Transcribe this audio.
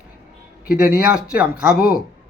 খিদে নিয়ে আসছে, আমি খাবো।